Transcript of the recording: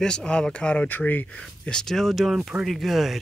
This avocado tree is still doing pretty good.